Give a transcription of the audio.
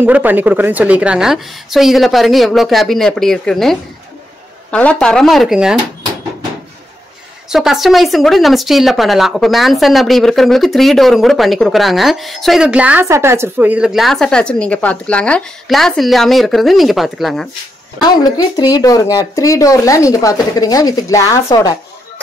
கூட பண்ணி கொடுக்குறேன்னு சொல்லிக்கிறாங்க. ஸோ இதுல பாருங்க எவ்வளோ கேபின் எப்படி இருக்குன்னு, நல்லா தரமா இருக்குங்க. ஸோ கஸ்டமைஸும் கூட நம்ம ஸ்டீல்ல பண்ணலாம். இப்போ மேன்சன் அப்படி இருக்கிறவங்களுக்கு 3 டோரும் கூட பண்ணி கொடுக்குறாங்க. ஸோ இது கிளாஸ் அட்டாச், இதுல கிளாஸ் அட்டாச் நீங்க பாத்துக்கலாங்க. கிளாஸ் இல்லாம இருக்கிறது நீங்க பாத்துக்கலாங்க. உங்களுக்கு 3 டோருங்க. 3 டோர்ல நீங்க பாத்துட்டு இருக்கிறீங்க வித் கிளாஸோட.